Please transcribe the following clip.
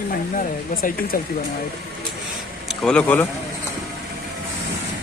महीना रहेगा, साइकिल चलती बनवाए। खोलो खोलो।